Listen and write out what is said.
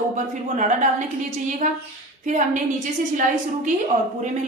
ऊपर फिर वो नाड़ा डालने के लिए चाहिएगा। फिर हमने नीचे से सिलाई शुरू की और पूरे में।